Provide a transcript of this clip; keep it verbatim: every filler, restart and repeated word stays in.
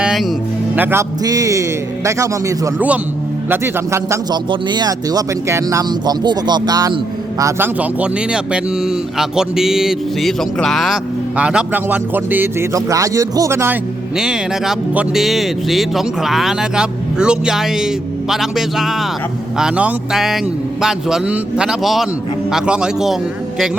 งนะครับที่ได้เข้ามามีส่วนร่วม และที่สำคัญทั้งสองคนนี้ถือว่าเป็นแกนนำของผู้ประกอบการอ่าทั้งสองคนนี้เนี่ยเป็นอ่าคนดีศรีสงขลาอ่ารับรางวัลคนดีศรีสงขลายืนคู่กันหน่อยนี่นะครับ คนดีศรีสงขลานะครับ ลุงใหญ่ปาดังเบซาอ่าน้องแตงบ้านสวนธนพรอ่าคลองหอยโขงเก่ง